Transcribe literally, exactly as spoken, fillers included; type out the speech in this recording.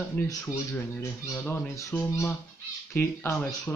Nel suo genere, una donna insomma che ama il suo